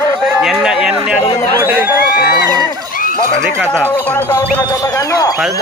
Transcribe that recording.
ఎన్ని అడుగులు పోటీ? అదే కథ.